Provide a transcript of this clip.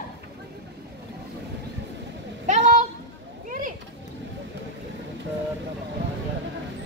Belok kiri.